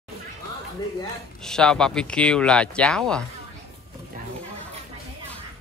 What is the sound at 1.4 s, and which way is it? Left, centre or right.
Speech, centre.